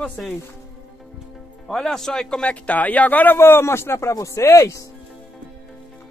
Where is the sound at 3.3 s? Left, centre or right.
Left.